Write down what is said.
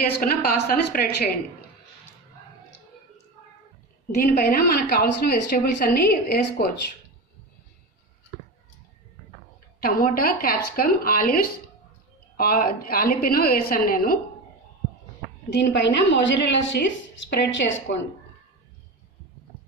చేసుకున్న పాస్తాని స్ప్రెడ్ చేయండి. దీనిపైన మనకు కావాల్సిన వెజిటేబుల్స్ అన్నీ వేసుకోవచ్చు. Tomato, capsicum, olives, ఆలిపినో వేసాను నేను. దీనిపైన mozzarella cheese spread చేసుకోండి.